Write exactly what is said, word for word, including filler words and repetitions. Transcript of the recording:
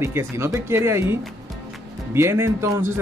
Y que si no te quiere ahí, viene entonces.